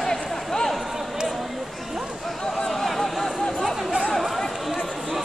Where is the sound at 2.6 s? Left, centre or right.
Centre.